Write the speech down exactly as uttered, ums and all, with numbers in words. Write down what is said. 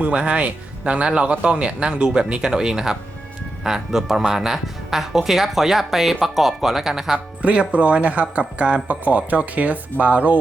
มือมาให้ ดังนั้นเราก็ต้องเนี่ยนั่งดูแบบนี้กันเอาเองนะครับ อ่ะโดยประมาณนะ อ่ะโอเคครับ ขออนุญาตไปประกอบก่อนแล้วกันนะครับ เรียบร้อยนะครับกับการประกอบเจ้าเคส Barrow.